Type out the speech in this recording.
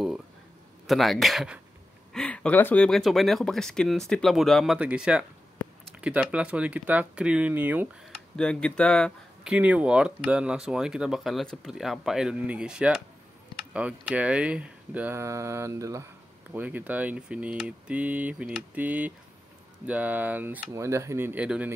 Tenaga. Oke, langsung kita pakai cobain ya, aku pakai skin Steve lah, bodo amat ya guys ya. Kita langsung aja kita create new dan kita kini world, dan langsung aja kita bakal lihat seperti apa addon ini guys ya. Oke, dan adalah pokoknya kita infinity, infinity dan semuanya dah ini addon ini.